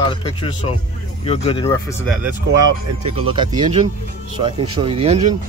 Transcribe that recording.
Lot of pictures, so you're good in reference to that. Let's go out and take a look at the engine so I can show you the engine.